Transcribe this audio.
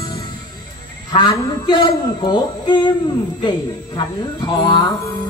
Hạnh chân của Kim Kỳ Khảnh Thọ.